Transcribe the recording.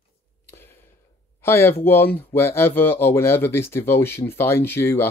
Hi everyone, wherever or whenever this devotion finds you, I